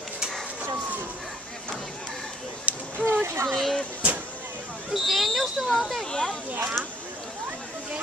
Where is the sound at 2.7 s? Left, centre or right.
Right.